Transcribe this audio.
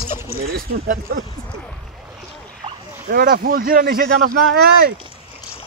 এবারে ফুল জিরা নিচে জানোস না? এই।